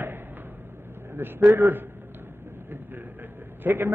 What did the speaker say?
And the Spirit was taking.